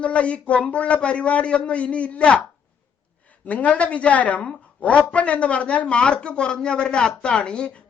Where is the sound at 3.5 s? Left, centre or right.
Left.